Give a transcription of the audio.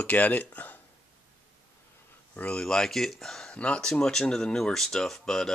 Look at it. Really like it. Not too much into the newer stuff, but